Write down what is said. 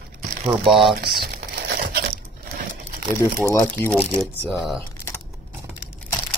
Per box. Maybe if we're lucky, we'll get